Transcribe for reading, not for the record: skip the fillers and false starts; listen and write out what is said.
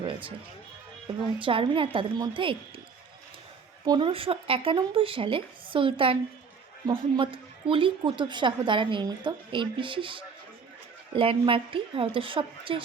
রয়েছে এবং চারমিনার তাদের মধ্যে একটি। 1591 সালে সুলতান মোহাম্মদ কুলি কুতুব শাহ দ্বারা নির্মিত এই বিশেষ ল্যান্ডমার্কটি ভারতের সবচেয়ে।